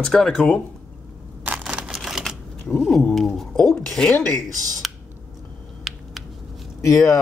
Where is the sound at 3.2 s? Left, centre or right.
Centre.